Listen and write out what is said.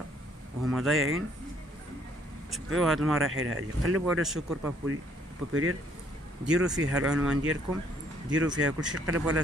وهما ضايعين. تبعوا هاد المراحل هذه، قلبوا على Secours Populaire، ديروا فيها العنوان ديالكم، ديروا فيها كلشي، قلبوا على.